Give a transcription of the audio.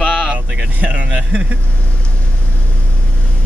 I don't think I don't know.